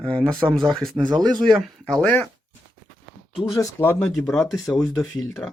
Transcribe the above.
На сам захист не зализує, але дуже складно дібратися ось до фільтра.